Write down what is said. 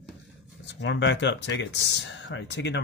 Let's warm back up tickets. All right, ticket number.